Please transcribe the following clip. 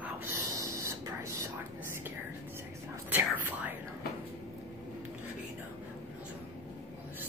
I was surprised, shocked, and scared at the same time. I was terrified. You know, and also I was